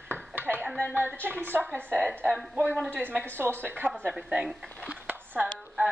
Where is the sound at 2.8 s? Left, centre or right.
Right.